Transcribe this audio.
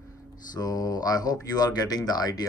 So I hope you are getting the idea.